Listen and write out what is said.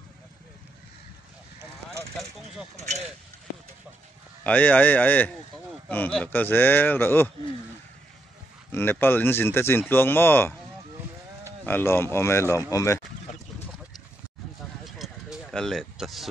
Ai ai ai. Lo kal zel rawh u. Nepal in zin te chu in tluang maw? A lawm awm e, lawm awm e. Kal leh ta.